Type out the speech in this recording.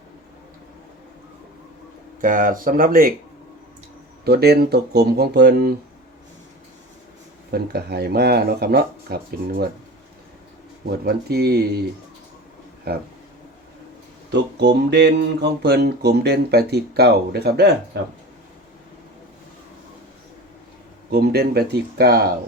ก็สำหรับเลข ตัวเด่นตัวกลมของเพิ่น เพิ่นก็ให้มาเนาะครับเนาะครับเป็นงวดวันที่ ครับ ตัวกลมเด่นของเพิ่นกลมเด่นไปที่9เด้อครับเด้อครับ กลมเด่นไปที่9